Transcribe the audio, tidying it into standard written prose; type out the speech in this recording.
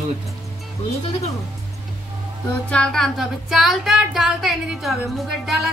হলুদ চাল করবো। তো চালটা আনতে হবে, চালটা আর ডালটা এনে দিতে হবে। মুগের ডাল।